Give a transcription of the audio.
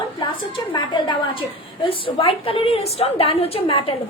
Plus হচ্ছে metal দেওয়া আছে। হোয়াইট কালারের স্টোন, দেন হচ্ছে মেটাল।